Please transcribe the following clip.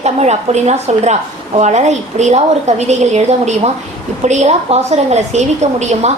தமிழ் அப்படின்லாம் சொல்கிறா. அவளால் இப்படிலாம் ஒரு கவிதைகள் எழுத முடியுமா? இப்படியெல்லாம் பாசுரங்களை சேவிக்க முடியுமா?